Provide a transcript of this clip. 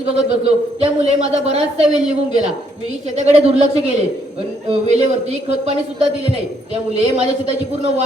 बघत बसलो. त्यामुळे माझा बराचसा वेळ निघून गेला. मी शेताकडे दुर्लक्ष केले, वेलेवरती खत पाणी सुद्धा दिले नाही. त्यामुळे माझ्या शेताची पूर्ण.